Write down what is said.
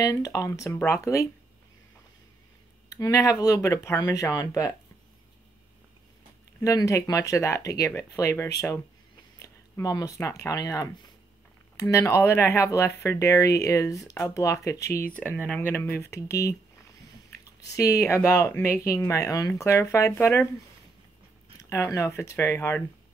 And on some broccoli. I'm gonna have a little bit of Parmesan, but it doesn't take much of that to give it flavor, so I'm almost not counting that. And then all that I have left for dairy is a block of cheese, and then I'm gonna move to ghee. See about making my own clarified butter. I don't know if it's very hard.